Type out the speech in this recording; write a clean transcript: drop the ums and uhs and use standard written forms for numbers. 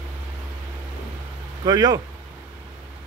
कहियौ।